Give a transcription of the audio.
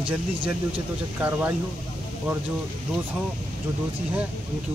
जल्दी से जल्दी उचित उचित कार्रवाई हो और जो दोषी हैं उनके।